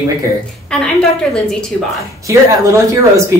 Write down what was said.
Wicker. And I'm Dr. Lindsay Tubaugh. Here at Little Heroes